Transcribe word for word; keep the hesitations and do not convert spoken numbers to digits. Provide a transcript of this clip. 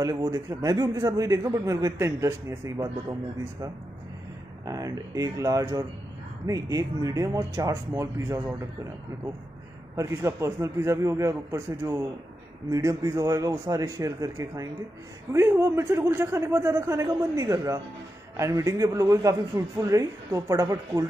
वाले वो देख रहे हैं, मैं भी उनके साथ वही देख रहा हूँ, बट मेरे को इतना इंटरेस्ट नहीं है सही बात बताऊँ मूवीज़ का। एंड एक लार्ज और नहीं एक मीडियम और चार small pizzas order करें अपने, तो हर किसी का पर्सनल पिज़्ज़ा भी हो गया और ऊपर से जो मीडियम पिज़्ज़ा होएगा वो सारे शेयर करके खाएंगे, क्योंकि वो अमृतसर कुलचा खाने के बाद ज़्यादा खाने का मन नहीं कर रहा। एंड मीटिंग भी अपन लोगों की काफ़ी फ्रूटफुल रही, तो फटाफट कोल्ड।